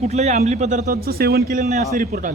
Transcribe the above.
कुठल्याही अंमली पदार्थाचं सेवन केलेलं नाही असे रिपोर्ट आले.